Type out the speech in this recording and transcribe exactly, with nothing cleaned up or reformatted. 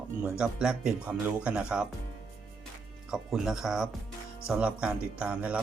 เหมือนกับแลกเปลี่ยนความรู้กันนะครับ ขอบคุณนะครับสำหรับการติดตามและรับ